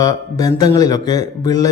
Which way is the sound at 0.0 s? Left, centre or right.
Centre.